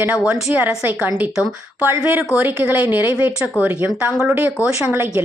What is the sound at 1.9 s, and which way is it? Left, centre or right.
Speech, right.